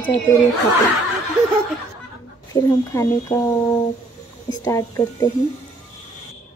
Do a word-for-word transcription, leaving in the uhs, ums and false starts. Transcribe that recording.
जाती है और ये खाती। फिर हम खाने का स्टार्ट करते हैं।